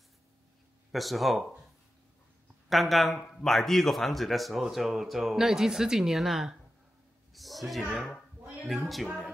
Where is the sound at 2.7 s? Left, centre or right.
Centre.